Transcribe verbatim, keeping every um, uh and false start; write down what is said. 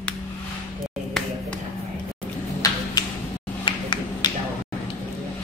Thì bây giờ cái thằng này tôi tôi đầu hàng tôi.